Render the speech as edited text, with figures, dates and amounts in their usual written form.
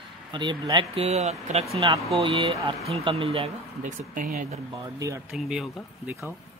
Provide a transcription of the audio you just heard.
और ये black crux में आपको ये अर्थिंग का मिल जाएगा, देख सकते हैं इधर बॉडी अर्थिंग भी होगा, दिखाओ।